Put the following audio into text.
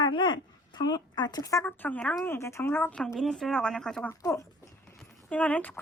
다음은 직사각형이랑 이제 정사각형 미니 슬로건을 가져갔고, 이거는